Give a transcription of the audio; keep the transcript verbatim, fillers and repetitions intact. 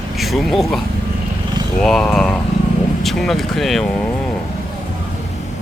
규모가 와, 엄청나게 크네요.